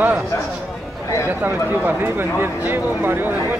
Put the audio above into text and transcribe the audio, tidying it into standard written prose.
Ya estaba el chivo así, vendí el chivo, varió de vuelta.